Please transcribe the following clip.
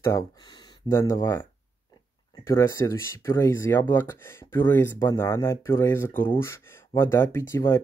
Состав данного пюре следующий: пюре из яблок, пюре из банана, пюре из груш, вода питьевая.